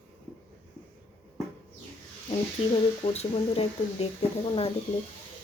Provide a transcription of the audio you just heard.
আমি কীভাবে করছি বন্ধুরা একটু দেখতে থাকো, না দেখলে।